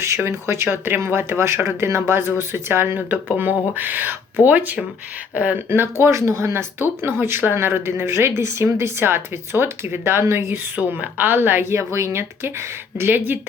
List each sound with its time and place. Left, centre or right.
0.3 s a woman's voice: right
5.5 s a woman's voice: right
6.1 s a woman's voice: right
10.8 s a woman's voice: right
13.0 s speech: right